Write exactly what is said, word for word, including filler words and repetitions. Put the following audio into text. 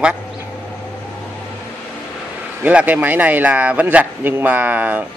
Vắt. Nghĩa là cái máy này là vẫn giặt nhưng mà.